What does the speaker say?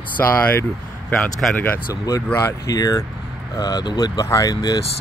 Side, found it's kind of got some wood rot here. The wood behind this.